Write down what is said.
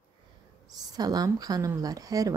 Salam xanımlar, hər